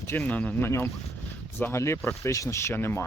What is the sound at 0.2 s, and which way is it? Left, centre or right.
Speech, centre.